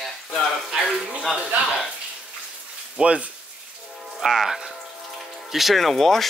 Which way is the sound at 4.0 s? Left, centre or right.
Centre.